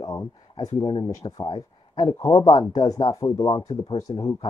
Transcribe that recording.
own, as we learn in Mishnah 5, and a Korbon does not fully belong to the person who